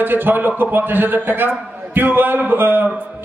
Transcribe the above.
হয়েছে 6,50,000 টাকা। টিউবওয়েল।